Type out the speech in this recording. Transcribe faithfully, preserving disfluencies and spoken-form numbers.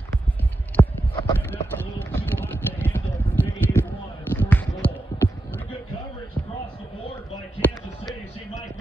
And that's a little too hot to handle for Big eighty-one. It's third goal. Pretty good coverage across the board by Kansas City. You see Mike.